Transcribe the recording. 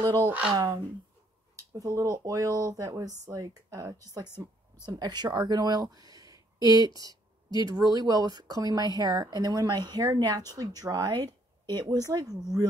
Little with a little oil that was like just like some extra argan oil. It did really well with combing my hair, and then when my hair naturally dried, it was like really